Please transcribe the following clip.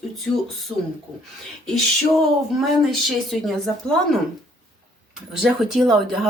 Цю сумку. І що в мене ще сьогодні за планом? Вже хотіла одягати.